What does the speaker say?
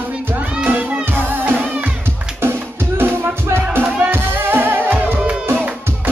Too much weight on my back.